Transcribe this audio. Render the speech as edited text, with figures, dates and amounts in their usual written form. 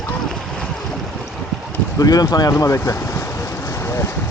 Dur geliyorum sana yardıma, bekle.